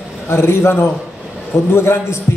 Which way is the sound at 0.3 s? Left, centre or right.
Left.